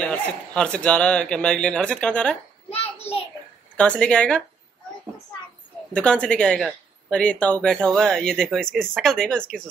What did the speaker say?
हर्षित जा रहा है क्या मैगी लेने? हर्षित कहाँ जा रहा है? कहाँ से लेके आएगा? दुकान से लेके आएगा। और ये ताऊ बैठा हुआ है, ये देखो इसकी शक्ल देखो इसकी।